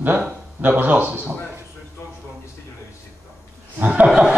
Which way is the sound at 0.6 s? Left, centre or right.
Right.